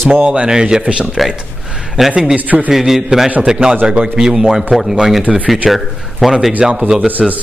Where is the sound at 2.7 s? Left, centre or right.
Centre.